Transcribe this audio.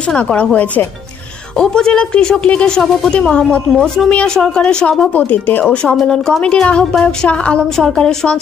ঘোষণা করা হয়েছে। উপজেলা কৃষক লীগের সভাপতি মোহাম্মদ মজনু মিয়া সরকারের সভাপতিত্বে ও সম্মেলন কমিটির আহ্বায়ক শাহ আলম সরকারের।